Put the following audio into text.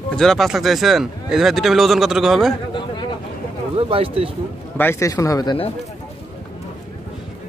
জোড়া 5 লাখ চাইছেন। এই ভাই দুটো মিলে ওজন কতটুকু হবে? 22-23 মণ। 22-23 মণ হবে তাই না?